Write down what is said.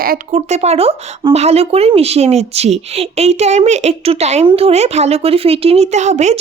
Add করতে পারো। ভালো করে মিশিয়ে নিচ্ছি। এই টাইমে একটু টাইম ধরে ভালো করে ফেটিয়ে নিতে হবে।